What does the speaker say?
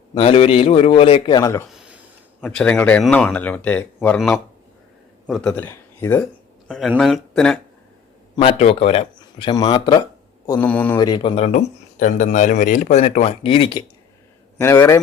നാല് വരിയിലും ഒരുപോലെയൊക്കെയാണല്ലോ, അക്ഷരങ്ങളുടെ എണ്ണമാണല്ലോ മറ്റേ വർണ്ണ വൃത്തത്തിൽ. ഇത് എണ്ണത്തിന് മാറ്റമൊക്കെ വരാം. പക്ഷേ മാത്ര 1 3 വരിയിൽ 12ഉം 2 4 വരിയിൽ 18ഉമാണ് ഗീതിക്ക്. അങ്ങനെ വേറെ.